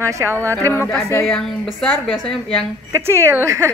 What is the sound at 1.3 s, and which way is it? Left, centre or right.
A woman's voice, centre.